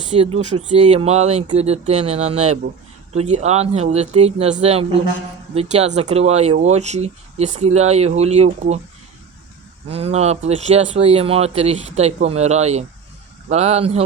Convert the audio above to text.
Душу цієї маленької дитини на небо. Тоді ангел летить на землю, дитя закриває очі і схиляє голівку на плече своєї матері та й помирає. Ангел.